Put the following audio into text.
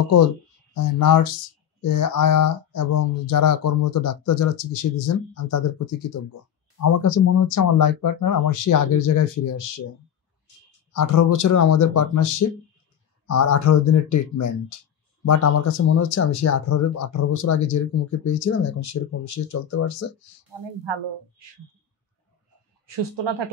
সকল নার্স, আয়া এবং যারা কর্মরত ডাক্তার যারা চিকিৎসা দিয়েছেন, আমি তাদের প্রতি কৃতজ্ঞ। আমার কাছে মনে হচ্ছে আমার লাইফ পার্টনার আমার সেই আগের জায়গায় ফিরে আসছে। 18 বছরের আমাদের পার্টনারশিপ আর 18 দিনের ট্রিটমেন্ট, বাট আমার কাছে মনে হচ্ছে আমি সেই 18 বছর আগে যেরকম ওকে পেয়েছিলাম এখন সেরকম সে চলতে পারছে। অনেক ভালো, সুস্থ না থাকলে।